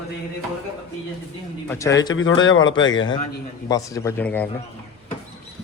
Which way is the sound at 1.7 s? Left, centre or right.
Centre.